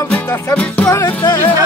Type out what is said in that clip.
Maldita sea mi suerte.